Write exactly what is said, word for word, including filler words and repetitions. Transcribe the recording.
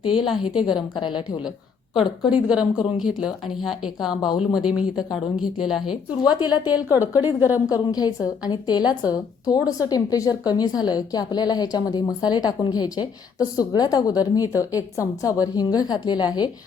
तेल आहे ते गरम करायला ठेवलं. कडकडीत गरम करून घेतलं आणि ह्या एका बाउलमध्ये मी इथं काढून घेतलेलं आहे. सुरुवातीला तेल कडकडीत गरम करून घ्यायचं आणि तेलाचं थोडंसं टेम्परेचर कमी झालं की आपल्याला ह्याच्यामध्ये मसाले टाकून घ्यायचे. तर सगळ्यात अगोदर मी इथं एक चमचाभर हिंग घातलेलं आहे.